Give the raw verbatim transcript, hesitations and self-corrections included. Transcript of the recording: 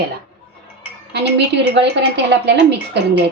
ह्याला आणि मीठ विरघळेपर्यंत ह्याला आपल्याला मिक्स करून घ्यायचं.